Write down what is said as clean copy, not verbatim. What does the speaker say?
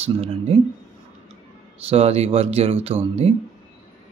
చేస్తున్నారండి. సో అది వర్క్ జరుగుతూ ఉంది.